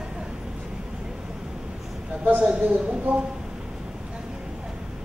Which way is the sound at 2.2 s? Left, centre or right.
Right.